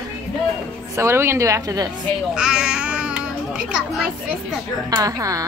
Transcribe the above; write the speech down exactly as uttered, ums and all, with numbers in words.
So what are we gonna do after this? Um, pick up my sister. Uh-huh.